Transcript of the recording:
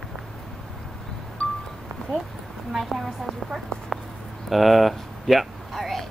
Okay, my camera says record. Yeah. All right.